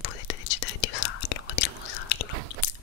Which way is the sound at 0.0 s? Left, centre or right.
Left.